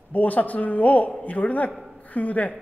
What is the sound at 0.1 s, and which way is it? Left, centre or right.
A woman's voice, left.